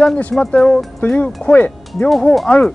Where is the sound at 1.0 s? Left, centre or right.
Left.